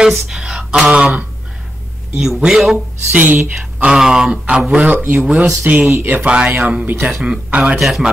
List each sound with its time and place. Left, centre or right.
0.4 s speech: centre
0.9 s speech: right
2.1 s a man's voice: centre
3.1 s speech: right
3.8 s speech: centre
4.8 s speech: right
5.2 s speech: centre
5.7 s speech: right
5.9 s speech: right
6.2 s speech: centre
6.9 s speech: right
7.2 s speech: centre
7.8 s a man's voice: centre